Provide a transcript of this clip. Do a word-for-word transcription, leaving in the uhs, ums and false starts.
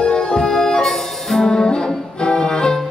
(no speech)